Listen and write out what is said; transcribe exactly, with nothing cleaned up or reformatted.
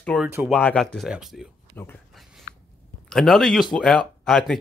Story to why I got this app still. Okay. Another useful app I think.